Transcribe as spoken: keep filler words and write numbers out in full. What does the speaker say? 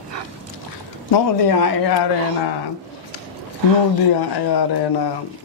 Moldiyaan ciyaareynaa, Moldiyaan ciyaareynaa.